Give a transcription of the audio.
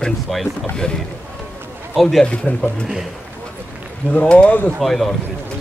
Different soils of your area. How they are different from each other. These are all the soil organisms.